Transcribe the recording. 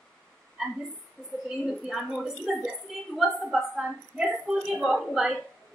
And this is the pain of the unnoticed, because yesterday towards the bus stand, there's a school kid walking by.